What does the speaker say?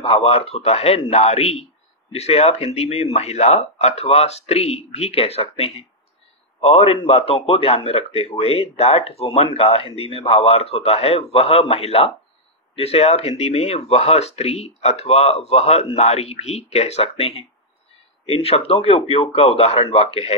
भावार्थ होता है नारी, जिसे आप हिंदी में महिला अथवा स्त्री भी कह सकते हैं। और इन बातों को ध्यान में रखते हुए that woman का हिंदी में भावार्थ होता है वह महिला, जिसे आप हिंदी में वह स्त्री अथवा वह नारी भी कह सकते हैं। इन शब्दों के उपयोग का उदाहरण वाक्य है।